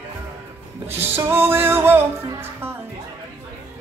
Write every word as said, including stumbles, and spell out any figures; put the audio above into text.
But your soul will walk through time.